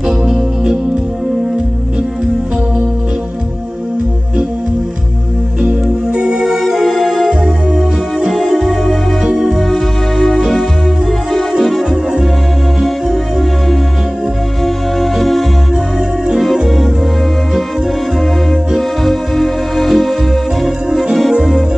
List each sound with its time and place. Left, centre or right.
0.2 s music: centre
5.6 s music: centre
6.4 s music: centre
7.2 s music: centre
9.6 s music: centre
11.6 s music: centre
18.8 s music: centre